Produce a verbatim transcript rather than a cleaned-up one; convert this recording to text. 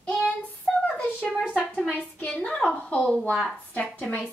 And some of the shimmer stuck to my skin, not a whole lot stuck to my